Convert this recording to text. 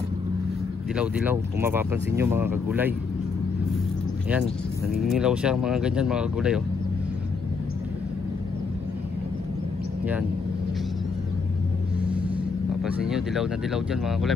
Dilaw-dilaw kung mapapansin nyo mga kagulay. Ayan, naninilaw siya mga ganyan mga kagulay oh. Yan. Mapapansin nyo, dilaw na dilaw dyan mga kagulay.